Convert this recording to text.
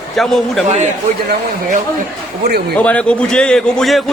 ကြောက်မဟုတ်ဘူးတမီး။ ကိုကျွန်တော်ဝင်မယ်ကိုပို့ရဝင်။ ဟုတ်ပါတယ် ကိုပူကြီးရေ ကိုပူကြီး။ ခု။